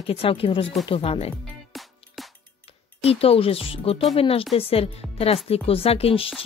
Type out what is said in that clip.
Takie całkiem rozgotowane. I to już jest gotowy nasz deser. Teraz tylko zagęścimy.